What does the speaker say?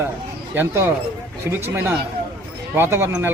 ఎంతో సుభిక్షమైన వాతావరణం.